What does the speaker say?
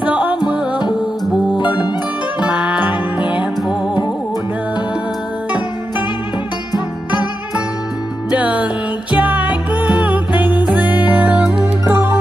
Gió mưa u buồn mà nghe cô đơn. Đừng trách tình riêng tôi.